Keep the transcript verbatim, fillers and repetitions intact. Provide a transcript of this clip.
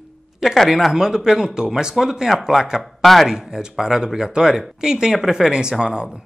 E a Karina Armando perguntou, mas quando tem a placa pare, é de parada obrigatória, quem tem a preferência, Ronaldo?